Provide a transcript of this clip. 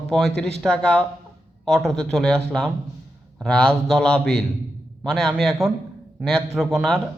35 টাকা অটোতে চলে আসলাম রাজধলা বিল। মানে আমি এখন নেত্রকোনার।